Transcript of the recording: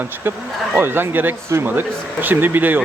Çıkıp o yüzden gerek duymadık. Şimdi bileği.